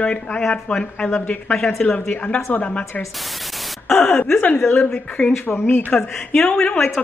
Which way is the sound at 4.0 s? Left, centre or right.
Left.